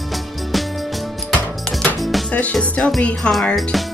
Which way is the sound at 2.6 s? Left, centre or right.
Centre.